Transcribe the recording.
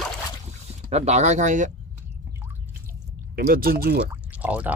来打开看一下，有没有珍珠啊？好大。